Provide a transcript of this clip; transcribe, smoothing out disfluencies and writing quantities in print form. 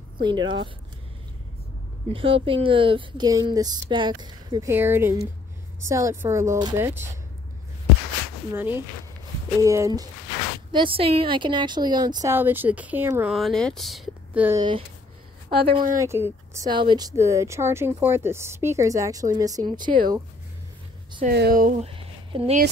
Cleaned it off. I'm hoping of getting this back repaired and sell it for a little bit money. And this thing, I can actually go and salvage the camera on it. The other one, I can salvage the charging port. The speaker's actually missing too. So, and these